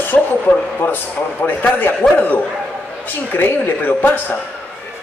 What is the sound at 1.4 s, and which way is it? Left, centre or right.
A man's voice, left.